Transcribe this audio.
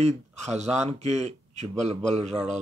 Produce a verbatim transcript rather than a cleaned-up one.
خزان کې چې بلبل ژړل.